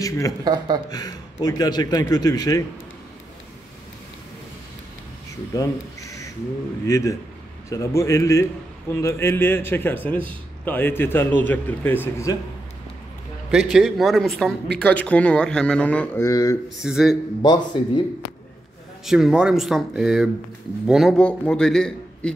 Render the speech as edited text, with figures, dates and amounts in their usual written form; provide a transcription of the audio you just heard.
Geçmiyor. O gerçekten kötü bir şey. Şuradan şu 7. Mesela bu 50. Bunu da 50'ye çekerseniz gayet yeterli olacaktır P8'e. Peki Muharrem Ustam, birkaç konu var. Hemen onu size bahsedeyim. Şimdi Muharrem Ustam, Bonobo modeli ilk